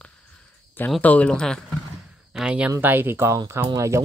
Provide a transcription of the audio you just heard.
Trắng tươi luôn ha. Ai nhanh tay thì còn, không là giống.